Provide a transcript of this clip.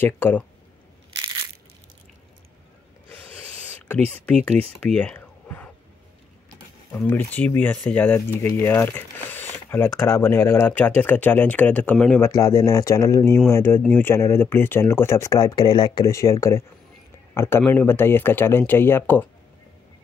Check करो, crispy crispy है और मिर्ची भी हद से ज़्यादा दी गई है यार, हालत ख़राब होने वाला। अगर आप चाहते हैं इसका चैलेंज करें तो कमेंट में बतला देना। चैनल न्यू है तो न्यू चैनल है तो प्लीज़ चैनल को सब्सक्राइब करें, लाइक करें, शेयर करें और कमेंट में बताइए इसका चैलेंज चाहिए आपको।